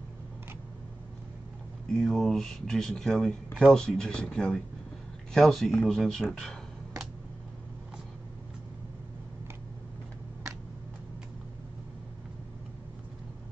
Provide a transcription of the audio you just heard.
Eagles, Jason Kelly. Kelsey, Jason Kelly. Kelsey, Eagles insert.